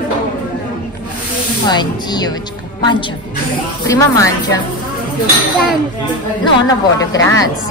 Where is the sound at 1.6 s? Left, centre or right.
Centre.